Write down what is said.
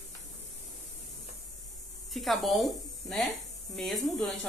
Fica bom, né? Mesmo durante a